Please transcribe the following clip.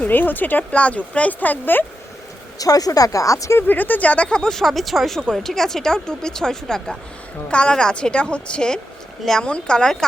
এই হচ্ছে এটার প্লাজো, প্রাইস থাকবে 600 টাকা। আজকের ভিডিওতে যা দেখাবো সবই 600 করে, ঠিক আছে? এটাও 2 পিস 600 টাকা। কালার আছে, এটা হচ্ছে লেমন কালার।